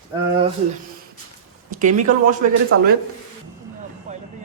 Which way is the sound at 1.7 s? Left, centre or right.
Right.